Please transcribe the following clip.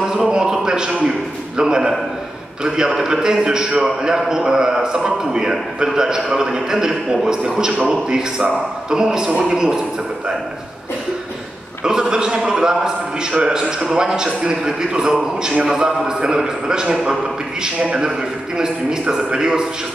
Не зробимо, то перше ви до мене пред'явите претензію, що Лях саботує передачу проведення тендерів області, хоче проводити їх сам. Тому ми сьогодні вносимо це питання. Про затвердження програми з відшкодування частини кредиту за залучення на заходи з енергозбереження та підвищення енергоефективності міста за період з